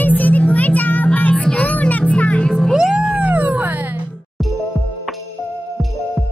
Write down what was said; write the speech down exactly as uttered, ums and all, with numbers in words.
See the Grinch at my school next time. Woo!